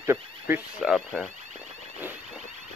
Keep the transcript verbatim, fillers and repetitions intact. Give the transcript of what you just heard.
The fish up here.